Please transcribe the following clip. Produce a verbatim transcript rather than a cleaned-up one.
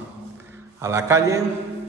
a la calle.